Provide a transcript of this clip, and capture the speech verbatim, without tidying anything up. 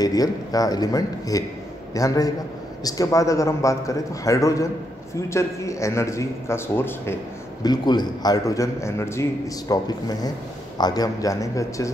Material या element है, ध्यान रहेगा। इसके बाद अगर हम बात करें तो हाइड्रोजन फ्यूचर की एनर्जी का सोर्स है, बिल्कुल है, हाइड्रोजन एनर्जी इस टॉपिक में है, आगे हम जानेंगे अच्छे से।